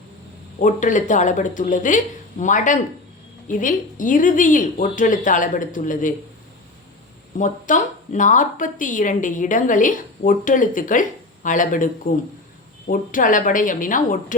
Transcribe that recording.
ஒற்றெழுத்து அளபெடுத்துள்ளது. மடங் இதில் இறுதியில் ஒற்றெழுத்து அளபெடுத்துள்ளது. மொத்தம் 42 இடங்களில் ஒற்றெழுத்துக்கள் அளபெடுக்கும். ஒற்றளபடை அப்படின்னா ஒற்று.